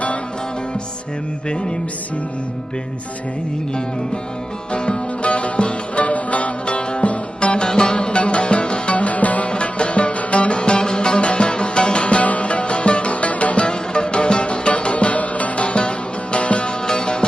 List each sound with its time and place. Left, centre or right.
4.7 s music: left
6.7 s music: left
7.7 s music: left
7.9 s music: left
9.0 s music: left
9.5 s music: left
13.7 s music: left
16.8 s music: left